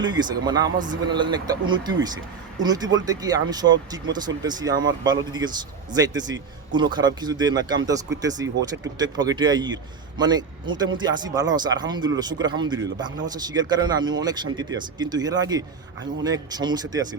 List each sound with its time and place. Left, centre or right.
0.0 s speech: centre